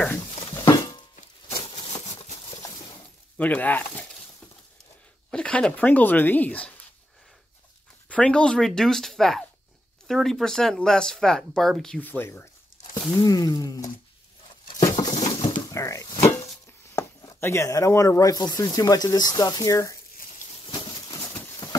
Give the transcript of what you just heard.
Look at that. What kind of Pringles are these? Pringles reduced fat. 30% less fat barbecue flavor. Mmm. All right. Again, I don't want to rifle through too much of this stuff here.